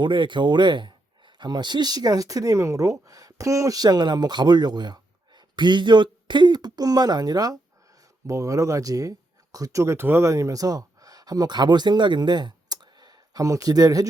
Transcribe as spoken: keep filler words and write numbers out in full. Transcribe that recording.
올해 겨울에 아마 실시간 스트리밍으로 풍물시장을 한번 가보려고요. 비디오 테이프뿐만 아니라 뭐 여러 가지 그쪽에 돌아다니면서 한번 가볼 생각인데 한번 기대를 해주.